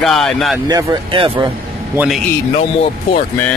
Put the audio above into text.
Guy, not never ever want to eat no more pork, man.